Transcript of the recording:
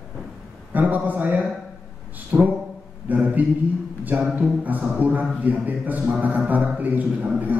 Karena papa saya stroke, darah tinggi, jantung, asam urat, diabetes, mata katarak, telinga sudah tidak mendengar.